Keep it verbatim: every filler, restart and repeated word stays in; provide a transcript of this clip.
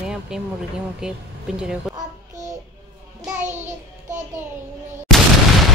अपनी मुर्गियों के पिंजरे को। आपकी डायरी लिख के दे।